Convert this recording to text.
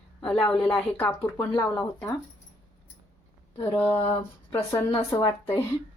लावलेला आहे, कापूर पण लावला होता. तर प्रसन्न असं वाटतंय.